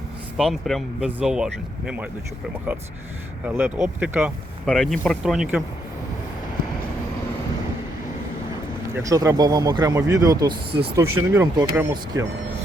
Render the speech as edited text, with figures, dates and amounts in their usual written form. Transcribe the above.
Стан прям без зауважень, немає до чого примахатися. LED оптика, передні парктроніки. Якщо треба вам окремо відео, то з товщиноміром, то окремо скину.